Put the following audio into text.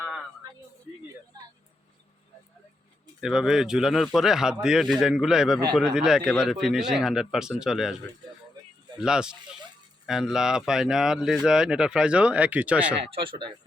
এভাবে ঝুলানোর পরে হাত দিয়ে ডিজাইনগুলো এভাবে করে দিলে একেবারে ফিনিশিং 100% চলে আসবে। Last and final design, এটার প্রাইসও একই 600। হ্যাঁ, 600 টাকা।